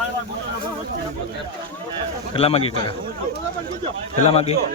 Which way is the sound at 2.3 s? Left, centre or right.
Left.